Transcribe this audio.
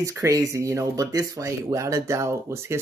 He's crazy, you know, but this fight, without a doubt, was his.